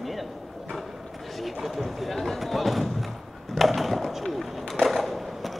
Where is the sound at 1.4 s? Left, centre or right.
Centre.